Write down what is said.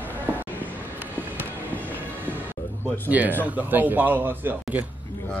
But she drunk the whole bottle herself. Thank you.